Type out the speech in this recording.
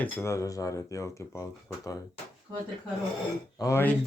Яйця даже жарять, елки-палки, готові. Котик хороший. Ой,